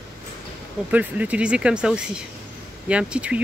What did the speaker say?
On peut l'utiliser comme ça aussi. Il y a un petit tuyau.